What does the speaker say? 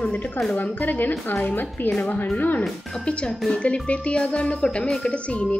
හොඳට කලවම් කරගෙන ආයෙමත් පියන වහන්න ඕන. අපි චට්නි එක ලිපේ තියාගන්නකොටම ඒකට සීනි.